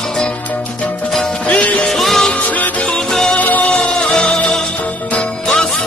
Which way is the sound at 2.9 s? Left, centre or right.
Centre.